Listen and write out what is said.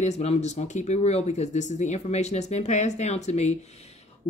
This, but I'm just going to keep it real because this is the information that's been passed down to me.